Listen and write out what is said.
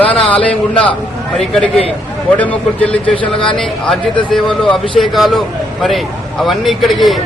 ప్రధాన ఆలయం గుండా మరి ఇక్కడికి కోడెమొక్కులు చెల్లించే విషయంలో కానీ ఆర్జిత సేవలు, అభిషేకాలు మరి అవన్నీ ఇక్కడికి.